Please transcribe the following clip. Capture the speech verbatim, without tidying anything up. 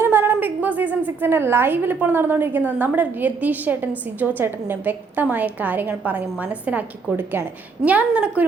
Malayalam big boss season സിക്സിന്റെ ലൈവിൽ ഇപ്പോൾ നടന്നുകൊണ്ടിരിക്കുന്നത് നമ്മുടെ രതീഷ് ചേട്ടൻ സിജോ ചേട്ടന് വ്യക്തമായ കാര്യങ്ങൾ പറഞ്ഞ് മനസ്സിലാക്കി കൊടുക്കുകയാണ്. ഞാൻ നിനക്കൊരു